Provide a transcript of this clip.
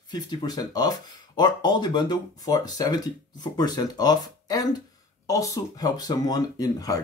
50% off, or all the bundle for 70% off, and also help someone in hard.